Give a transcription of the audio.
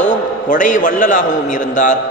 கொடை வள்ளலாகவும் இருந்தார்.